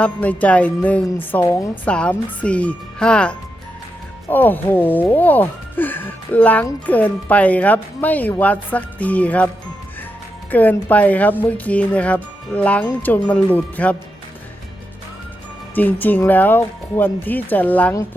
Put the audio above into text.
บในใจ 1 2 3 4 5 โอ้โห หลังเกินไปครับ ไม่วัดสักทีครับ เกินไปครับเมื่อกี้นะครับหลังจนมันหลุดครับ จริงๆแล้วควรที่จะล้าง